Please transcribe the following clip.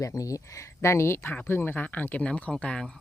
แบบนี้ ด้านนี้ผาพึ่งนะคะ อ่างเก็บน้ำคลองกลาง